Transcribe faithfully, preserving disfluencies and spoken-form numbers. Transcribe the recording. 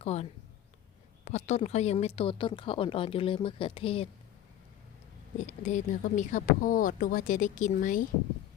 ก่อน เพราะต้นเขายังไม่โตต้นเขาอ่อนๆอยู่เลยมะเขือเทศ เนี่ยเดี๋ยวก็มีข้าวโพดดูว่าจะได้กินไหม